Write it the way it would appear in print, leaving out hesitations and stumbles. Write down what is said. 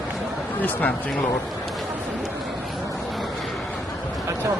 East Nanjing Road.